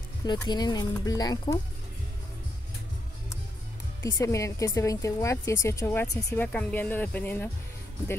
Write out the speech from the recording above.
Lo tienen en blanco. Dice, miren, que es de 20 watts, 18 watts, y así va cambiando dependiendo del